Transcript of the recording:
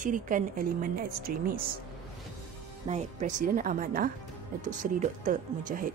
Cirikan elemen ekstremis. Naib Presiden Amanah, Datuk Seri Dr. Mujahid.